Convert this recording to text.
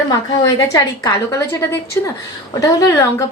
মাখা হয়ে গেছে। আর এই কালো কালো যেটা দেখছো না, ওটা হলো লঙ্কা।